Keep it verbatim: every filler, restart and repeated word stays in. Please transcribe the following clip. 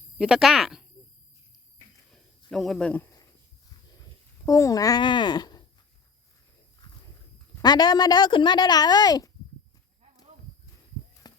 อยู่ตะกร้า ลงไปเบิ่ง ทุ่งนา มาเด้อมาเด้อขึ้นมาเด้อล่ะเอ้ย